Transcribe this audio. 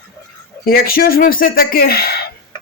Якщо ж ви все-таки